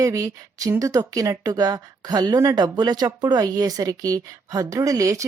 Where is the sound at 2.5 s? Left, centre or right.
Right.